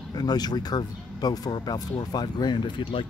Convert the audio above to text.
A nice recurve bow for about 4 or 5 grand if you'd like.